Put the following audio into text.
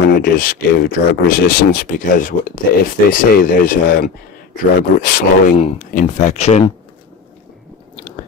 To just give drug resistance, because if they say there's a drug slowing infection,